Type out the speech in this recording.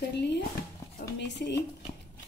कर ली है। अब मैं इसे एक